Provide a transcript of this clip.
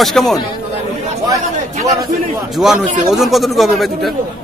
বয়স কেমন? জোয়ান হয়েছে। ওজন কতটুকু হবে ভাই দুটা?